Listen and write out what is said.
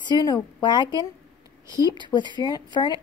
Soon a wagon heaped with